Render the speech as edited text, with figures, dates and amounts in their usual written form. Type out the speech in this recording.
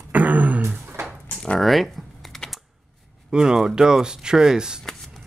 All right. Uno, dos, tres.